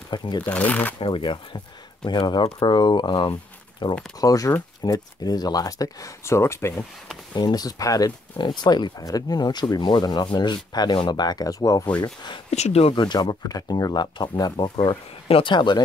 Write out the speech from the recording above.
If I can get down in here, there we go. We have a Velcro little closure, and it is elastic, so it'll expand. And this is padded. It's slightly padded. You know, it should be more than enough. And there's padding on the back as well for you. It should do a good job of protecting your laptop, netbook, or, you know, tablet.